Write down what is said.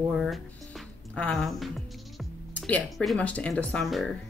Or yeah, pretty much the end of summer.